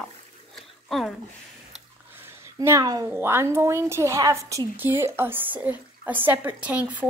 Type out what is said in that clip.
Now I'm going to have to get a separate tank for.